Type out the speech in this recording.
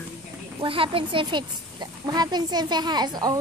What happens if it has all